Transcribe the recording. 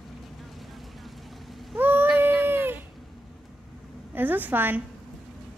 Whee! This is fun.